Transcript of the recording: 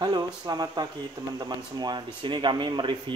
Halo, selamat pagi teman-teman semua. Di sini kami mereview.